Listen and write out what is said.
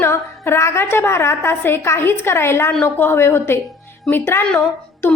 रागाच्या भारात असे काहीच करायला नको हवे होते. मित्रांनो.